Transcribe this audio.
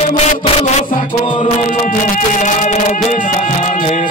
Todos a coro los compilados de San.